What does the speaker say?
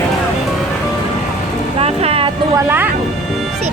ราคาตัวละ